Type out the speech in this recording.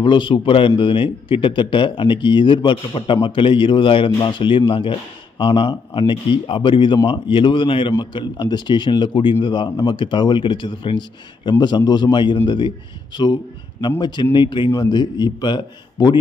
எவ்வளோ சூப்பராக இருந்ததுன்னு. கிட்டத்தட்ட அன்னைக்கு எதிர்பார்க்கப்பட்ட மக்களே 20,000 தான் சொல்லியிருந்தாங்க. ஆனால் அன்னைக்கு அபரிவிதமாக 70,000 மக்கள் அந்த ஸ்டேஷனில் கூடியிருந்ததாக நமக்கு தகவல் கிடைச்சது ஃப்ரெண்ட்ஸ். ரொம்ப சந்தோஷமாக இருந்தது. ஸோ நம்ம சென்னை ட்ரெயின் வந்து இப்போ போடி.